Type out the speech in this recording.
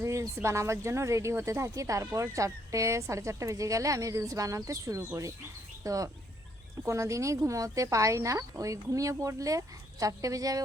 Reels বানাবার জন্য ready হতে থাকি। তারপর 4টে 4:30 বেজে গেলে আমি রিলস বানাতে শুরু করি। তো কোনো দিনই ঘুমোতে পাই না, ওই ঘুমিয়ে পড়লে 4টে বেজে যাবে।